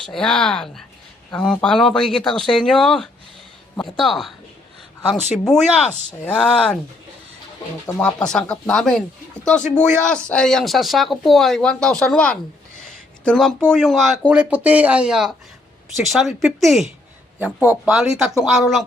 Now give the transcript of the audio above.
Ayan. Ang pangalawa pakikita ko sa inyo, ito, ang sibuyas. Ayan. Ito mga pasangkap namin. Ito sibuyas ay ang sasako po ay 1,001. Ito naman po yung kulay puti ay 650. Yan po, bali 3 araw lang.